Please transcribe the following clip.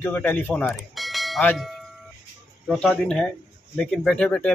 के टेलीफोन आ रहे हैं। आज चौथा दिन है, लेकिन बैठे बैठे।